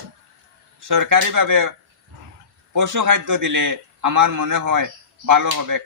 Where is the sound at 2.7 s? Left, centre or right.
Right.